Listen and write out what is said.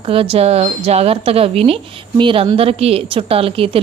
జాగ్రత్తగా విని మీరందరికీ చుట్టాలకి.